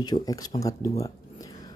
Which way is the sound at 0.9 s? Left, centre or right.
Centre.